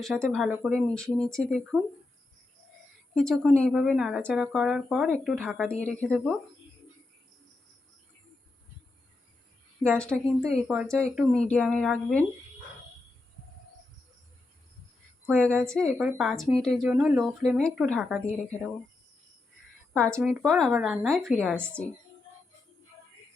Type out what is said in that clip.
সাথে ভালো করে মিশিয়ে নিচ্ছি। দেখুন, কিছুক্ষণ এইভাবে নাড়াচাড়া করার পর একটু ঢাকা দিয়ে রেখে দেবো। গ্যাসটা কিন্তু এই পর্যায়ে একটু মিডিয়ামে রাখবেন। হয়ে গেছে। এরপরে 5 মিনিটের জন্য লো ফ্লেমে একটু ঢাকা দিয়ে রেখে দেবো। 5 মিনিট পর আবার রান্নায় ফিরে আসছি।